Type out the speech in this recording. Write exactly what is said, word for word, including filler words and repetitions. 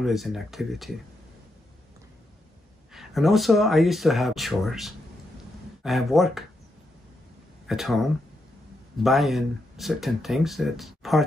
Always in activity. And also, I used to have chores. I have work at home, buying certain things that's part.